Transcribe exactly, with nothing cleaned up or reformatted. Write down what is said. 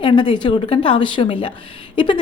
എണ്ണ തേച്ച് കൊടുക്കേണ്ട ആവശ്യവുമില്ല. ഇപ്പം.